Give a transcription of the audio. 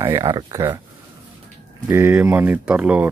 Arga. Iki monitor, lur.